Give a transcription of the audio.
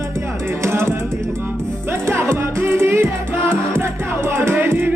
ရတဲ့ဂျာပန်ဒီမှာဘတ်တကဘာပြည်ကြီးတဲ့ကတတဝတွေကြီး။